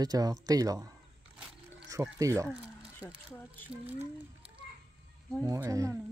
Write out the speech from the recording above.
Cho kỹ lọ, chua kỹ lọ.